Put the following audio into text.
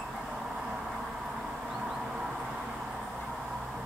(no speech)